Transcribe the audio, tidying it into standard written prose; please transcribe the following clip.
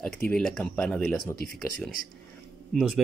Active la campana de las notificaciones. Nos vemos.